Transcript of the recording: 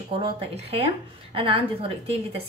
الشوكولاتة الخام. أنا عندي طريقتين لتسييح.